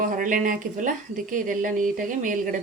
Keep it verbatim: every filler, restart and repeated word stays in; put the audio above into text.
ಹರಳೆಣ್ಣೆ ಹಾಕಿದ್ವಲ್ಲ, ಅದಕ್ಕೆ ಇದೆಲ್ಲ ನೀಟಾಗಿ ಮೇಲ್ಗಡೆ.